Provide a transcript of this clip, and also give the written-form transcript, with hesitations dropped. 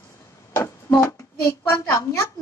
Một việc quan trọng nhất.